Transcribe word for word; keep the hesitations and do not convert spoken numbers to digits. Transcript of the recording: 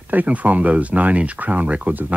Taken from those nine-inch Crown records of